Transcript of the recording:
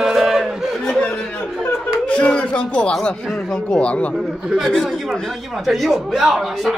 生日算过完了，生日算过完了。别弄衣服，别弄衣服，这衣服不要了，傻。